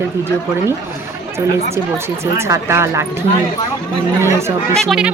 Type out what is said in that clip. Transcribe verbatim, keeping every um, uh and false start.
Video করে নি। চলে এসছে, বসেছে, ছাতা লাঠি নিয়ে সব পিসিমণি।